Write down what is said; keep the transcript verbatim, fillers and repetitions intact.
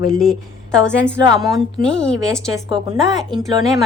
వెళ్ళి థౌజండ్స్లో అమౌంట్ని వేస్ట్ చేసుకోకుండా ఇంట్లోనే.